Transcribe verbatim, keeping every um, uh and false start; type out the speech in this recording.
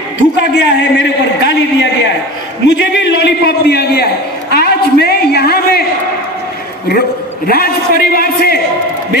थूका गया है, मेरे ऊपर गाली दिया गया है, मुझे भी लॉलीपॉप दिया गया है। आज मैं यहाँ में राज परिवार से।